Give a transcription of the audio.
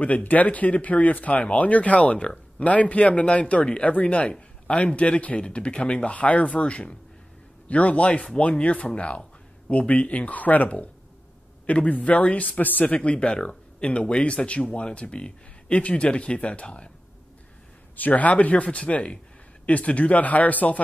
With a dedicated period of time on your calendar, 9 p.m. to 9:30 every night, I'm dedicated to becoming the higher version. Your life 1 year from now will be incredible. It'll be very specifically better in the ways that you want it to be if you dedicate that time. So your habit here for today is to do that higher self.